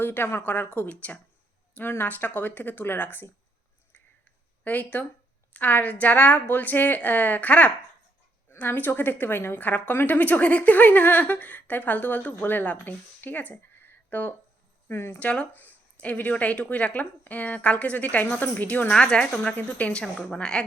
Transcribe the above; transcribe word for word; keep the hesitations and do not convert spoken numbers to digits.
ওইটা আমার করার খুব ইচ্ছা। ওর নাচটা কবে থেকে তুলে রাখছি। এই তো। আর যারা বলছে খারাপ, আমি চোখে দেখতে পাই না, ওই খারাপ কমেন্ট আমি চোখে দেখতে পাই না, তাই ফালতু ফালতু বলে লাভ নেই, ঠিক আছে? তো চলো এই ভিডিওটা এইটুকুই রাখলাম। কালকে যদি টাইম মতন ভিডিও না যায় তোমরা কিন্তু টেনশন করবো না। এক।